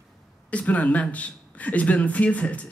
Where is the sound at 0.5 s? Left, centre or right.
Left.